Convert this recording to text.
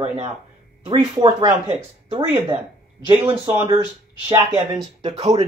Right now. 3 fourth-round picks. 3 of them. Jalen Saunders, Shaq Evans, Dakota.